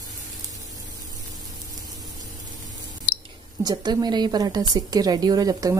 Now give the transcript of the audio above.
जब तक मेरा ये पराठा सिक के रेडी हो रहा है, जब तक मैं